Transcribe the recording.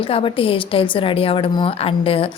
కాబట్టి hair styles ready అవ్వడము and.